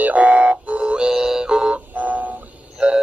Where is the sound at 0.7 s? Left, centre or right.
Centre.